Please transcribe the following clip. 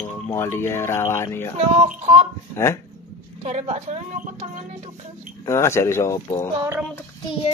Moli rawani ya. Nyokot. Heh? Jare Pak Jono nyokot tangane tugel. Ah, jare sapa? Loro metu.